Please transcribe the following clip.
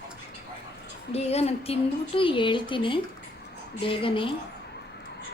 ಈಗ ನಾನು ತಿಂದ್ಬಿಟ್ಟು ಹೇಳ್ತೀನಿ ಬೇಗನೆ.